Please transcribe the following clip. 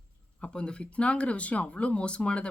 அப்போ இந்த ஃபித்னாங்கிற விஷயம் அவ்வளோ மோசமானது.